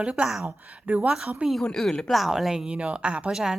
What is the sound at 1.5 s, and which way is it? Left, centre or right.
Speech, centre.